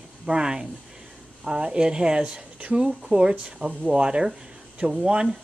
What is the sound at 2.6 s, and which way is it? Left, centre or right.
Speech, right.